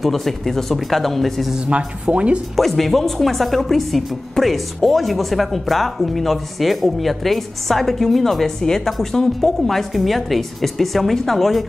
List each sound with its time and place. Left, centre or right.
0.0 s speech: centre
1.7 s speech: right
2.5 s speech: centre